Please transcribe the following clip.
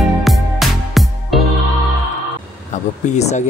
അപ്പോൾ പീസാക്കി.